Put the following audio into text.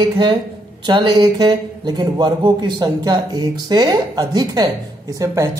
एक है, चल एक है, लेकिन वर्गों की संख्या एक से अधिक है। इसे पहचान।